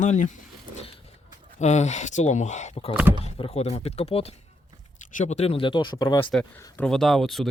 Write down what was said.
В цілому показую. Переходимо під капот. Що потрібно для того, щоб провести провода от сюди?